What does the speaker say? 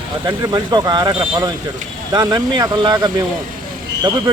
ఆ తండ్రి మనిషికి ఒక 6 ఎకరా పొలం ఇచ్చాడు. దాన్ని నమ్మి అతనిలాగా మేము డబ్బు.